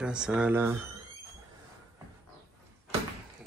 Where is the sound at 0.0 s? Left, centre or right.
Centre.